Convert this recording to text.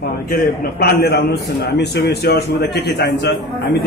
के अरे प्लान लिएर आउनुहोस्, हामी सेवा सुविधा के के चाहिन्छ हामी।